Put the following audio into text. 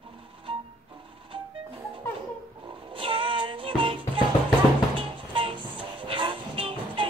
Can you make a happy face? Happy face.